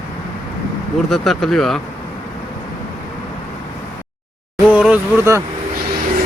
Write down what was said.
Burada takılıyor ha. Bu horoz burada.